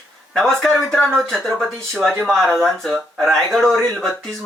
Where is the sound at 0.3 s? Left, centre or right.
Centre.